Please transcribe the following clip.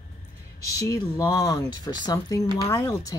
She longed for something wild to